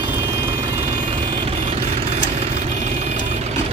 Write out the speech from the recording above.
(no speech)